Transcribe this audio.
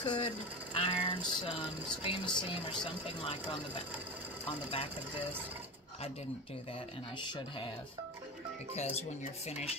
Could iron some Steam-A-Seam or something like on the back of this. I didn't do that, and I should have, because when you're finished,